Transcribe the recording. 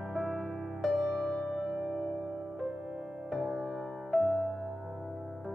(no speech)